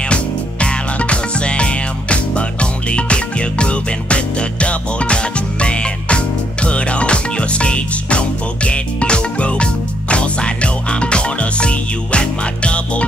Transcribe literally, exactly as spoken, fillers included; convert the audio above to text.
Alakazam, but only if you're grooving with the Double Dutch Man. Put on your skates, don't forget your rope, 'cause I know I'm gonna see you at my double.